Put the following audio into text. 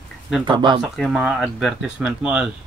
Doon papasok yung mga advertisement mo, Al.